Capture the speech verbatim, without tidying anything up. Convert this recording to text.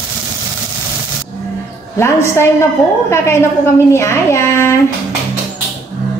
Lunch time na po. Kakain na po kami ni Aya.